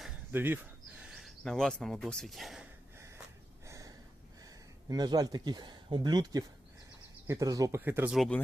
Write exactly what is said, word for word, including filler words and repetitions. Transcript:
Довів на власному досвіді. І, на жаль, таких ублюдків хитрожопих, хитро зроблених.